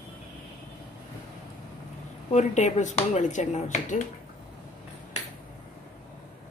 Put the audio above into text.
1 table spoon വെളിച്ചെണ്ണ ഒഴിച്ചിട്ട്.